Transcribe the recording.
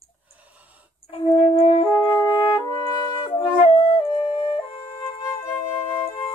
(no speech)